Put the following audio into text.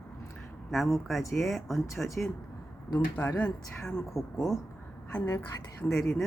나뭇가지에 얹혀진 눈발은 참 곱고 하늘 가득 내리는.